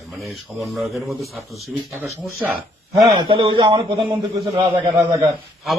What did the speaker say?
মানে সমন্বয়কের মধ্যে ছাত্র শিবির থাকা সমস্যা। হ্যাঁ, তাহলে ওই যে আমার প্রধানমন্ত্রী কইছিল রাজাকার রাজাকার।